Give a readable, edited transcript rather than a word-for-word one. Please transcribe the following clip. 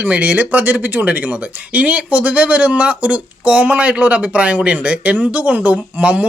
മീഡിയയിൽ പ്രചരിപ്പിച്ചുകൊണ്ടിരിക്കുന്നത്. ഇനി പൊതുവെ വരുന്ന ഒരു കോമൺ ആയിട്ടുള്ള ഒരു അഭിപ്രായം കൂടിയുണ്ട്, എന്തുകൊണ്ടും.